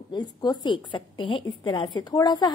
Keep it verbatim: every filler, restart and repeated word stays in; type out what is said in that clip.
इसको सेक सकते हैं इस तरह से। थोड़ा सा।